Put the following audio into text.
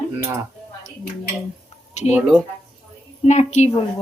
না। ঠিক। বলো। না, কি বলবো?